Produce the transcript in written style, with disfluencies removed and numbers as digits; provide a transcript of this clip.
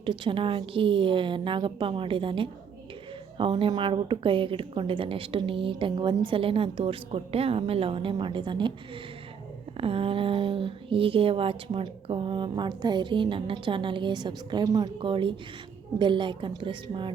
ಚೆನ್ನಾಗಿ ನಾಗಪ್ಪ ಮಾಡಿದ್ದಾನೆ. ಅವನೇ ಮಾಡಿಬಿಟ್ಟು ಕೈಯಾಗ ಹಿಡ್ಕೊಂಡಿದ್ದಾನೆ. ಎಷ್ಟು ನೀಟಾಗಿ. ಒಂದು ಸಲ ನಾನು ತೋರಿಸ್ಕೊಟ್ಟೆ, ಆಮೇಲೆ ಅವನೇ ಮಾಡಿದ್ದಾನೆ. ಹೀಗೆ ವಾಚ್ ಮಾಡ್ತಾಯಿರಿ. ನನ್ನ ಚಾನಲ್ಗೆ ಸಬ್ಸ್ಕ್ರೈಬ್ ಮಾಡ್ಕೊಳ್ಳಿ, bell icon press ಮಾಡಿ.